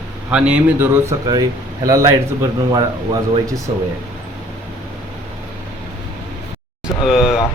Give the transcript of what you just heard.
हा नेहमी दररोज सकाळी ह्याला लाईटचं बटन वाजवायची सवय आहे.